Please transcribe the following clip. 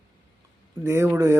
దేవుడు.